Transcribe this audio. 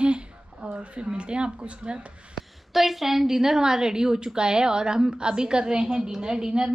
और फिर मिलते हैं आपको उसके बाद। तो इस फ्रेंड डिनर हमारा रेडी हो चुका है और हम अभी कर रहे हैं डिनर। डिनर।